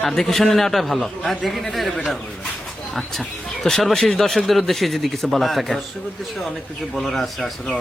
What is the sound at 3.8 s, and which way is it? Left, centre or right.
A man's voice, centre.